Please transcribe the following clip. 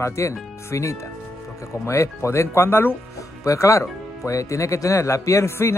La tiene finita, porque como es podenco andaluz, pues claro, pues tiene que tener la piel fina.